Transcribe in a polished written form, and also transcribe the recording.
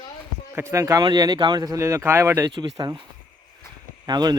ఖచ్చితంగా కామెంట్ చేయండి. కామెంట్ సెక్షన్లో ఏదైనా కాయ పడ్డది చూపిస్తాను. నాకు కూడా.